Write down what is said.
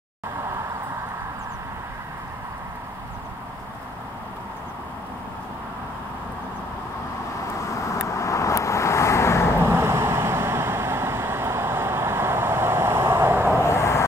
(no speech)